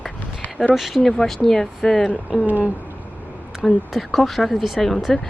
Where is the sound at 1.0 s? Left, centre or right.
Left.